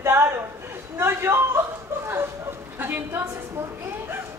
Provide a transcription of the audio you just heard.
No yo. ¿Y entonces por qué?